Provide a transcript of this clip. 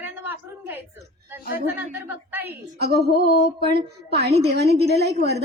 वापरून घ्यायचं, नंतरचं नंतर बघता येईल. अगं हो, पण पाणी देवाने दिलेला एक वरदान.